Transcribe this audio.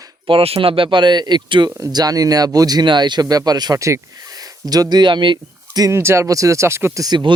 পড়াশোনা ব্যাপারে একটু জানি না, বুঝি না এইসব ব্যাপারে সঠিক। যদি আমি 3-4 বছর চাষ করতেছি, ভুল।